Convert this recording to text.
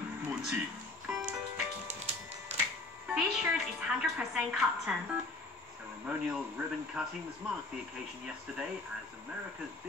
Mochi. This shirt is 100% cotton. Ceremonial ribbon cuttings marked the occasion yesterday as America's